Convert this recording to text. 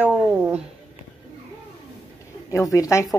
Eu viro, tá em fogo.